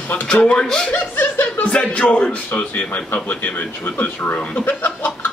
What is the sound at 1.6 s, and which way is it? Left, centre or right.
A man's voice, left.